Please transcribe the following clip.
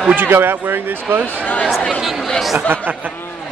Would you go out wearing these clothes? I speak English.